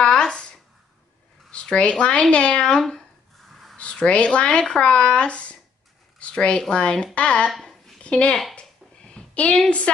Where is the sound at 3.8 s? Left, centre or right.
Left.